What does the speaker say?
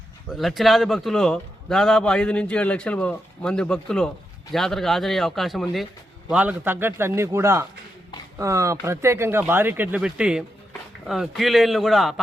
లక్షలాది భక్తులు, దాదాపు 5 నుంచి 7 లక్షల మంది భక్తులు జాతరకు హాజరయ్యే అవకాశం ఉంది. వాళ్ళకు తగ్గట్లు అన్నీ కూడా ప్రత్యేకంగా బారికేడ్లు పెట్టి క్యూ లైన్లు కూడా.